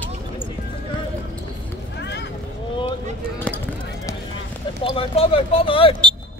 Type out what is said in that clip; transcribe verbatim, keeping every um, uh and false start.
幫佢，幫佢，幫佢。